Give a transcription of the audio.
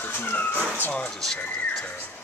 Well, I just said that.